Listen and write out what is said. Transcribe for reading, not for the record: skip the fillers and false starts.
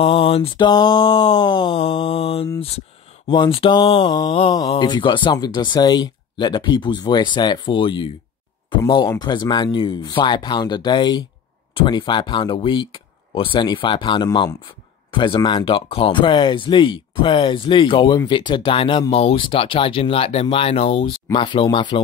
Dance, dance, dance. If you've got something to say, let the people's voice say it for you. Promote on Prezzaman News. £5 a day, £25 a week, or £75 a month. Prezzaman.com. Presley, Presley. Go and Victor Dynamo. Start charging like them rhinos. My flow, my flow.